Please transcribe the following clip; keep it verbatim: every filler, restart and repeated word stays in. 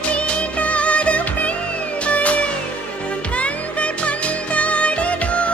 தீண்டாத பெண்மையை உன் கண்கள் பந்தாடுதோ.